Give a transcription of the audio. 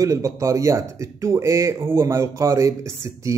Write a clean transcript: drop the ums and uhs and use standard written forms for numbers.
البطاريات ال 2A هو ما يقارب 60.